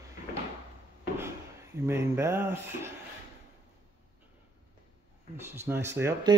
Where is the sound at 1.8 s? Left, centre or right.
Centre.